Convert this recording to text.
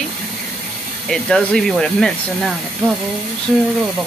It does leave you with an immense amount of bubbles.